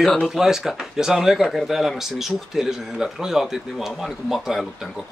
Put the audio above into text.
Ollut laiska ja saanut eka kerta elämässäni suhteellisen hyvät royaltit, niin mä oon vaan niin makaillut tämän koko.